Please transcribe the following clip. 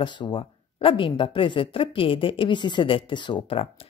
Sua. La bimba prese il treppiede e vi si sedette sopra.